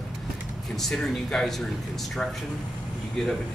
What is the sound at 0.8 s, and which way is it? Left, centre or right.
Speech, centre.